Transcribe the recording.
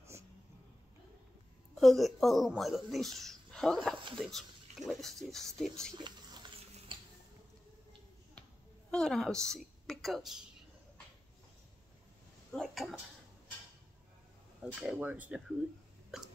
Okay, oh my god, this, how I have this place these things here. I'm gonna have a seat because, like, come on. Okay, where's the food?